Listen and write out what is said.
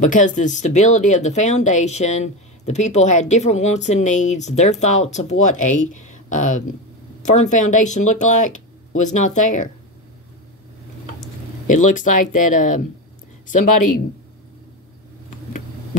Because the stability of the foundation, the people had different wants and needs. Their thoughts of what a firm foundation looked like was not there. It looks like that somebody